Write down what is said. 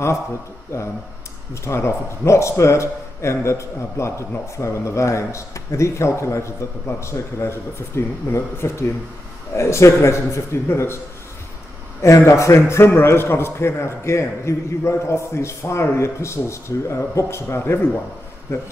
After it was tied off, it did not spurt, and that blood did not flow in the veins. And he calculated that the blood circulated at 15 circulated in 15 minutes. And our friend Primrose got his pen out again. He wrote off these fiery epistles to books about everyone that